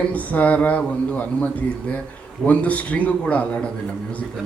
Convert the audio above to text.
ಸರ ಒಂದು ಅನುಮತಿ ಇಲ್ಲದೆ ಒಂದು ಸ್ಟ್ರಿಂಗು ಕೂಡ ಅಲ್ಲಾಡೋದಿಲ್ಲ ಮ್ಯೂಸಿಕಲ್ಲಿ.